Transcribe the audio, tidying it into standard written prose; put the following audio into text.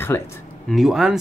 בהחלט. ניואנס.